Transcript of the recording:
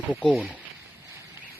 โกโก้นี่